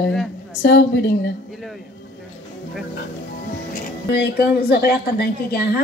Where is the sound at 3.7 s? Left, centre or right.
Left.